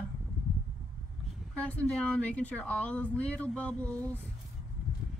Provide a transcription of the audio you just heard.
Pressing down, making sure all those little bubbles.